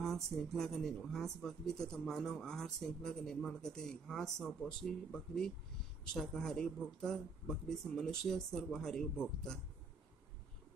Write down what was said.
आहार श्रृंखला का निर्माण। घास बकरी तथा मानव आहार श्रृंखला का निर्माण करते हैं। घास स्वपोषी, बकरी शाकाहारी उपभोक्ता, बकरी से मनुष्य सर्वाहारी उपभोक्ता।